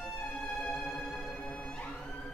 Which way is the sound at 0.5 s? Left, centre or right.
Centre.